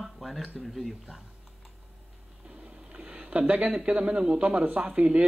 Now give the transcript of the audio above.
وهنختم الفيديو بتاعنا. طب ده جانب كده من المؤتمر الصحفي.